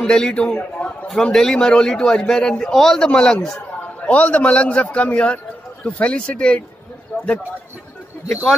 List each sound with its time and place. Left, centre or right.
0.0 s a man's voice: centre
1.0 s a man's voice: centre
4.0 s a man's voice: centre